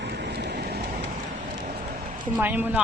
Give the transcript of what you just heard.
Kumain muna.